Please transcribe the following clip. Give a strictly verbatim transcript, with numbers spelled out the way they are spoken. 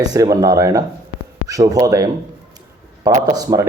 శ్రీమన్నారాయణ. శుభోదయం. ప్రాతస్మరణీయ.